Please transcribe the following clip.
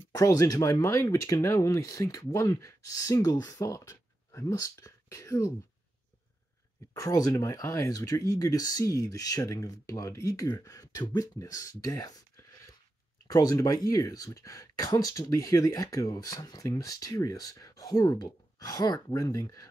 Crawls into my mind, which can now only think one single thought. I must kill. It crawls into my eyes, which are eager to see the shedding of blood, eager to witness death. It crawls into my ears, which constantly hear the echo of something mysterious, horrible, heart-rending,